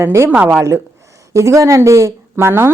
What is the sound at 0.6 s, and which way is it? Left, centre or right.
A woman's voice, right.